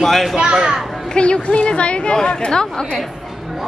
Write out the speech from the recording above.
My eyes on fire. Can you clean his eye again? No, I can't. No? Okay.